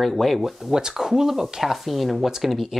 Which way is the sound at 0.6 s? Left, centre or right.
Right.